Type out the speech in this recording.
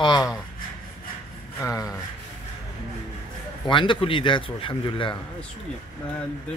وعندك وليدات والحمد لله. شوية.